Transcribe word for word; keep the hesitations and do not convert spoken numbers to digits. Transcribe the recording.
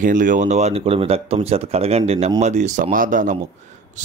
హీనులుగా ఉన్న వారిని కూడా మీ రక్తం చేత కడగండి. నెమ్మది, సమాధానము.